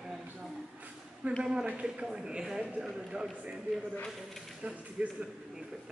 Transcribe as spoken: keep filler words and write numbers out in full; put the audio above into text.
Remember when I kept calling her Bad Joe, the dog Sandy or whatever? Dusty is the. You put.